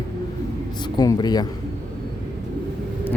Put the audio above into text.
Скумбрія.